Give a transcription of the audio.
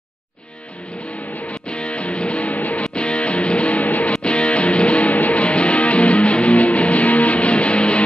(no speech)